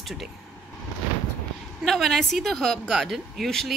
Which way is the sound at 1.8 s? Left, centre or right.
Centre.